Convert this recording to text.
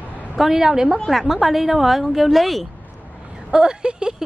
Con đi đâu để mất lạc mất Bali đâu rồi? Con kêu Ly. Ơi.